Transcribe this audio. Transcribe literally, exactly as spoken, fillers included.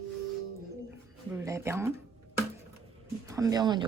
물 네 병. 한 병은.